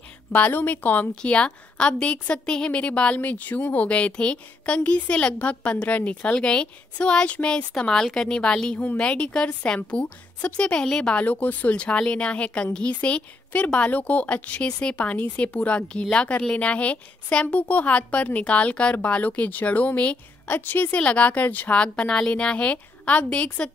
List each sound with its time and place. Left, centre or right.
0.3 s a woman's voice: left